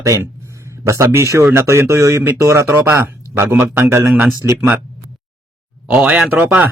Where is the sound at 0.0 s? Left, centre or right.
Centre.